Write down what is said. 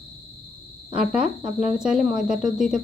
আটা। আপনারা চাইলে ময়দাটাও দিতে।